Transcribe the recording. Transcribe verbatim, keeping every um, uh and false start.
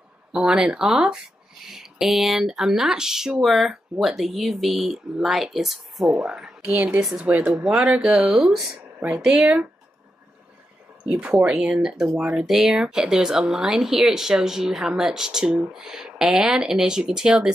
On and off. And I'm not sure what the U V light is for. Again, this is where the water goes, right there. You pour in the water there. There's a line here. It shows you how much to add. And as you can tell, this